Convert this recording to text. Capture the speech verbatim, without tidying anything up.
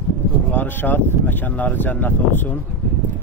Ruhları şad, məkanları cənnət olsun.